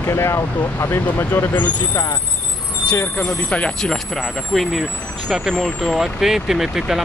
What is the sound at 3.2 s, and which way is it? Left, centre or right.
Speech, centre.